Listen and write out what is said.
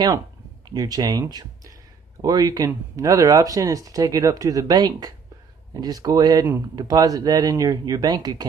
Count your change. Or you can, another option is to take it up to the bank and just go ahead and deposit that in your bank account.